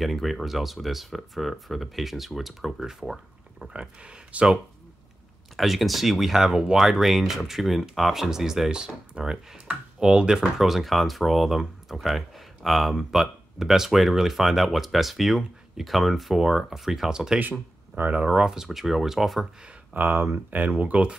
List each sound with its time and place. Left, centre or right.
0.0 s speech: centre
3.6 s speech: right
5.6 s speech: centre
10.6 s speech: centre
17.4 s speech: right
18.1 s speech: centre
19.9 s speech: right